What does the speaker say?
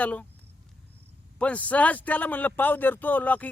आलो. पण सहज त्याला म्हणलं पाव देतो लॉक.